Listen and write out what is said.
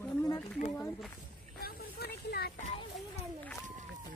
1 minute.